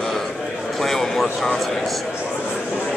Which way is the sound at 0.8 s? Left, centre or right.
Centre.